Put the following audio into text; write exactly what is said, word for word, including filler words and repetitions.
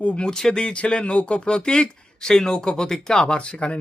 মুছে দিয়েছিলেন নৌকো প্রতীক, সেই নৌকো প্রতীককে আবার সেখানে।